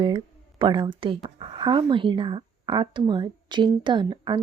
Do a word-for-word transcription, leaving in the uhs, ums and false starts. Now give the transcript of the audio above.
वेळ पडवते. हा महिना आत्मचिंतन.